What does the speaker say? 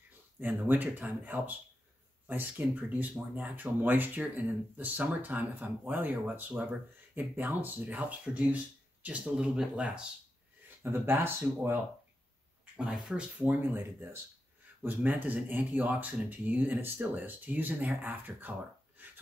In the wintertime, it helps my skin produce more natural moisture. And in the summertime, if I'm oily or whatsoever, it balances it. It helps produce just a little bit less. Now, the Babassu oil, when I first formulated this, was meant as an antioxidant to use, and it still is, to use in the hair after color.